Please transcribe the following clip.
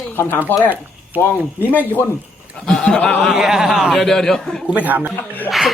คำถามข้อแรก ฟองมีแม่กี่คน เดี๋ยวเดี๋ยวเดี๋ยว กูไม่ถามนะ